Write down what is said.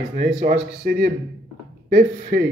né? Isso eu acho que seria perfeito.